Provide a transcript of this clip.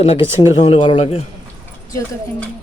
নাকি single family ভালো লাগে? যৌথ ফ্যামিলি।